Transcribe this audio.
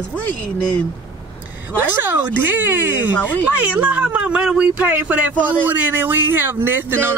We eating. We sure did. Like, look how much money we paid for that food and then we ain't have nothing on.